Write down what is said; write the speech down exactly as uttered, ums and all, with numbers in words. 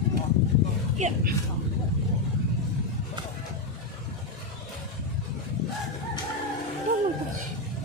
Yeah. Oh my gosh.